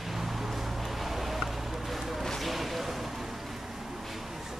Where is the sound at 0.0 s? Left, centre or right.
Centre.